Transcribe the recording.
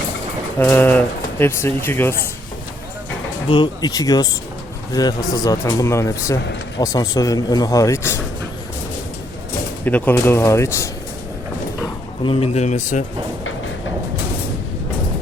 Hepsi iki göz. Bu iki göz levhası zaten bunların hepsi. Asansörün önü hariç. Bir de koridor hariç. Bunun bindirmesi.